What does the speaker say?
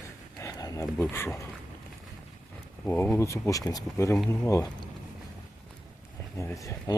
На бившу. О, а вулицю Пушкінську перейменували. Навіть.